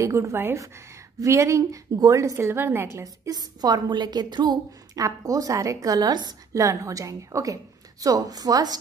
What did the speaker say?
Good wife wearing gold silver necklace. इस फॉर्मूले के थ्रू आपको सारे कलर्स लर्न हो जाएंगे। Okay, so first.